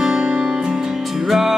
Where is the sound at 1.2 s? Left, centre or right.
Centre.